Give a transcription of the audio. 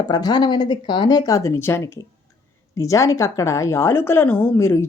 ప్రధానమైనది కానే కాదు నిజానికి. నిజానికి అక్కడ యాలుకలను మీరు.